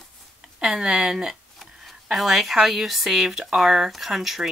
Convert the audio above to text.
And then, I like how you saved our country.